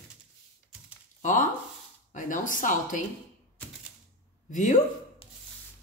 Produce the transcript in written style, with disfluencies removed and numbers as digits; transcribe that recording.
Ó, vai dar um salto, hein? Viu?